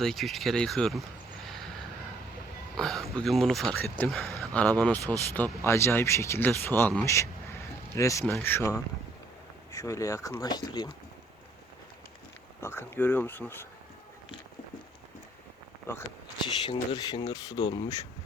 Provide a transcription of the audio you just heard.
2-3 kere yıkıyorum. Bugün bunu fark ettim. Arabanın sol stop acayip şekilde su almış. Resmen şu an şöyle yakınlaştırayım. Bakın, görüyor musunuz? Bakın, içi şıngır şıngır su dolmuş.